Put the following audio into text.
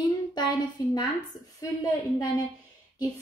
In deine Finanzfülle, in deine